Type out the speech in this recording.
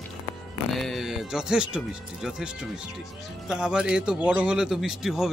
মানে যথেষ্ট মিষ্টি, যথেষ্ট মিষ্টি। তা আবার এ তো বড় হলে তো মিষ্টি হবে।